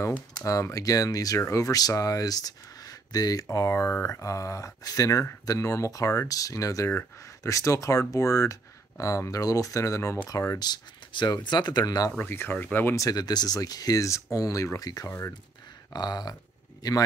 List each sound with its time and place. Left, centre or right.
0.5 s speech: left
3.7 s speech: left
10.6 s speech: left
12.3 s speech: left
12.9 s speech: left
15.0 s speech: left
15.9 s speech: left